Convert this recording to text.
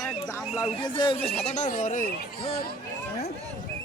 দামলা উঠেছে ওই যে সাদাটার ঘরে। হ্যাঁ।